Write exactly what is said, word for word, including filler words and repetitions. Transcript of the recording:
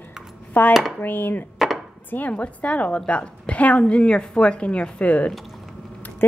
Five green. Damn, what's that all about? Pounding your fork in your food.